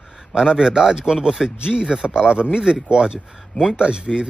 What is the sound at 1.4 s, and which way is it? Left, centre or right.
Speech, centre.